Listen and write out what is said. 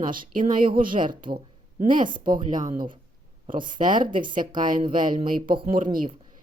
Ж і на його жертву не споглянув. Розсердився Каїн вельми і похмурнів.